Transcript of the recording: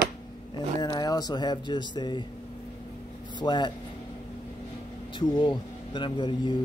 And then I also have just a flat tool that I'm going to use.